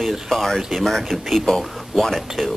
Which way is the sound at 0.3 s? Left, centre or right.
Centre.